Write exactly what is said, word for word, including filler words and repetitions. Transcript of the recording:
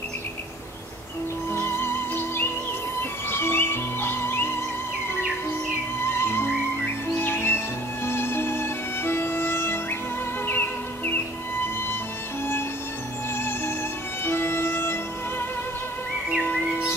(no speech)